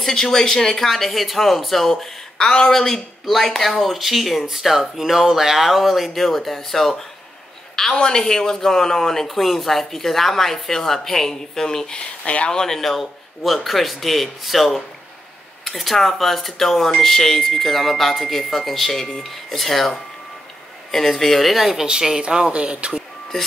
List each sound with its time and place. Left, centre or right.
0.0 s speech: centre
2.7 s speech: centre
3.8 s speech: centre
7.9 s speech: centre
21.8 s speech: centre
22.5 s speech: right